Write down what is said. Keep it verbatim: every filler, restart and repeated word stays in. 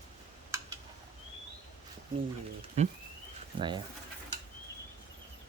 มีอยู่ ไหนอะ